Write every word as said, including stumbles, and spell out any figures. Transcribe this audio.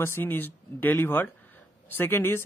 Machine is delivered. Second is